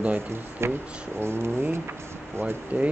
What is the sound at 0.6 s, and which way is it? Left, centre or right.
Speech, right.